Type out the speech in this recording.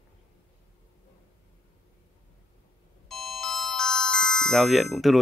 Giao diện cũng tương đối.